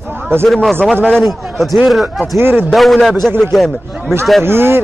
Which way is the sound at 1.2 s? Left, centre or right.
Centre.